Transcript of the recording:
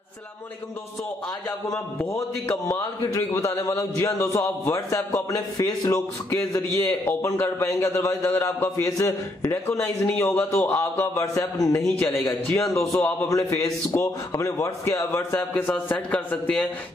अस्सलाम दोस्तों, आज आपको मैं बहुत ही कमाल की ट्रिक बताने वाला हूं। जी हां दोस्तों, आप व्हाट्सएप को अपने फेस लॉक के जरिए ओपन कर पाएंगे। अदरवाइज अगर आपका फेस रिकॉग्नाइज नहीं होगा तो आपका व्हाट्सएप नहीं चलेगा। जी हां दोस्तों, आप अपने फेस को अपने व्हाट्सएप के साथ सेट कर सकते हैं।